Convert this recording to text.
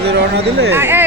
রওনা দিলে।